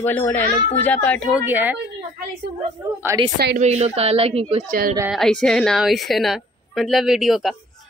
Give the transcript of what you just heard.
हो रहा है, लोग पूजा पाठ हो गया है। और इस साइड में ये लोग का अलग ही कुछ चल रहा है, ऐसे ना वैसे ना, मतलब वीडियो का।